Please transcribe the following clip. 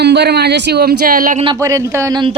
Number माझ्या शिवमच्या लग्नापर्यंत नंतर.